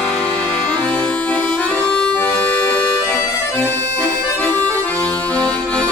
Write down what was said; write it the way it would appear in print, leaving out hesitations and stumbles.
(no speech)